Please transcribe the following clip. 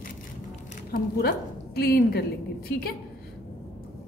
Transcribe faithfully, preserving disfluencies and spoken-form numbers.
हम पूरा क्लीन कर लेंगे, ठीक है।